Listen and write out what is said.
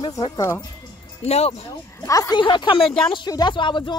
Miss her car. Nope. I see her coming down the street. That's what I was doing.